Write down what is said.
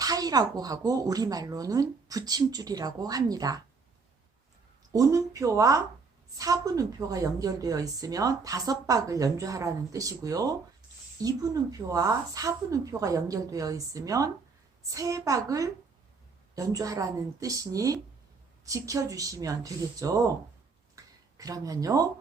타이라고 하고 우리말로는 붙임줄이라고 합니다. 온음표와 4분음표가 연결되어 있으면 5박을 연주하라는 뜻이고요. 2분음표와 4분음표가 연결되어 있으면 3박을 연주하라는 뜻이니 지켜주시면 되겠죠. 그러면요.